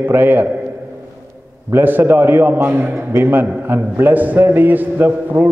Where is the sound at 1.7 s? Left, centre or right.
Right.